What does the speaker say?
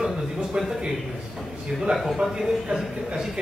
Nos dimos cuenta que, pues, siendo la Copa tiene casi que